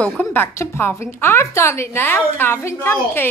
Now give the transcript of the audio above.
Welcome back to Carving. I've done it now, Carving Pumpkins.